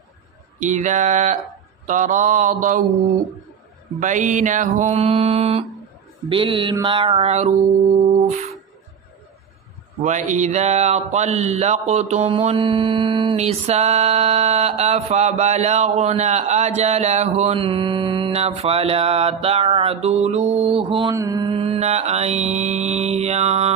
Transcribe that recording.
إذا تراضوا بينهم بالمعروف. وإذا طلقتم النساء فبلغن أجلهن فلا تعدلوهن أن.